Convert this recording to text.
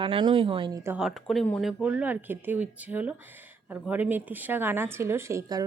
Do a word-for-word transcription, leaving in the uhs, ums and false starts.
বানানোই হয়নি। তো হট করে মনে পড়লো আর খেতেও ইচ্ছে হলো, আর ঘরে মেথির শাক আনা ছিল সেই কারণে।